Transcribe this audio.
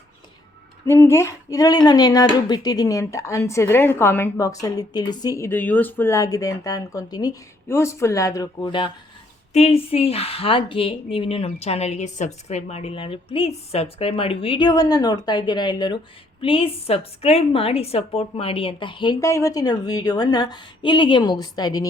ನಿಮಗೆ ಇದರಲ್ಲಿ ನಾನು ಏನಾದರೂ ಬಿಟ್ಟಿದ್ದೀನಿ ಅಂತ ಅನಿಸಿದರೆ ಕಾಮೆಂಟ್ ಬಾಕ್ಸಲ್ಲಿ ತಿಳಿಸಿ. ಇದು ಯೂಸ್ಫುಲ್ ಆಗಿದೆ ಅಂತ ಅಂದ್ಕೊತೀನಿ. ಯೂಸ್ಫುಲ್ ಆದರೂ ಕೂಡ ತಿಳಿಸಿ. ಹಾಗೆ ನೀವಿನ್ನೂ ನಮ್ಮ ಚಾನಲ್ಗೆ ಸಬ್ಸ್ಕ್ರೈಬ್ ಮಾಡಿಲ್ಲ ಅಂದರೆ ಪ್ಲೀಸ್ ಸಬ್ಸ್ಕ್ರೈಬ್ ಮಾಡಿ. ವಿಡಿಯೋವನ್ನು ನೋಡ್ತಾ ಇದ್ದೀರಾ ಎಲ್ಲರೂ, ಪ್ಲೀಸ್ ಸಬ್ಸ್ಕ್ರೈಬ್ ಮಾಡಿ, ಸಪೋರ್ಟ್ ಮಾಡಿ ಅಂತ ಹೇಳ್ತಾ ಇವತ್ತಿನ ವಿಡಿಯೋವನ್ನು ಇಲ್ಲಿಗೆ ಮುಗಿಸ್ತಾ ಇದ್ದೀನಿ.